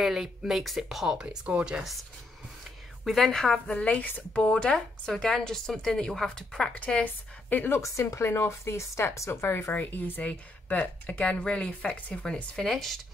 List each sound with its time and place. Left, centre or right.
0.0 s speech: centre
3.0 s a woman's voice: centre
3.6 s speech: left
4.3 s a woman's voice: centre
7.4 s speech: left
7.8 s speech: left
9.4 s speech: left
9.7 s speech: left
10.2 s speech: left
12.5 s speech: centre